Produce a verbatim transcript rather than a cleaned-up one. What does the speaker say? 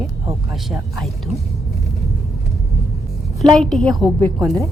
ಅವಕಾಶ ಆಯಿತು. ಫ್ಲೈಟಿಗೆ ಹೋಗಬೇಕು ಅಂದರೆ.